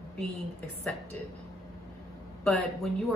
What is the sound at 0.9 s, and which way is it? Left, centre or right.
Speech, centre.